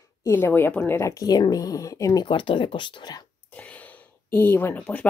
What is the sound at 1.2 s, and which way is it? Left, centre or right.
Speech, left.